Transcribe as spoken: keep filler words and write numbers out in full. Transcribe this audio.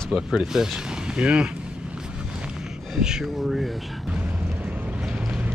Pretty fish. Yeah, it sure is.